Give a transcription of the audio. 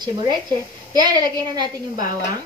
Chebureche. Yan, lalagay na natin yung bawang.